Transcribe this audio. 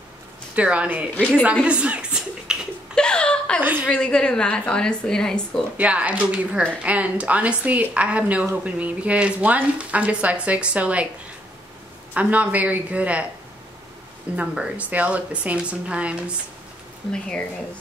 They're on it because I'm dyslexic. I was really good at math, honestly, in high school. Yeah, I believe her. And honestly, I have no hope in me because one, I'm dyslexic, so like, I'm not very good at numbers. They all look the same sometimes. My hair is.